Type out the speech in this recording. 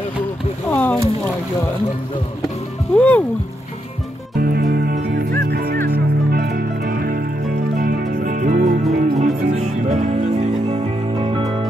Oh my God. Woo!